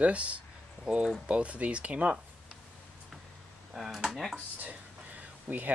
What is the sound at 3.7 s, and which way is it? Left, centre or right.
Speech, centre.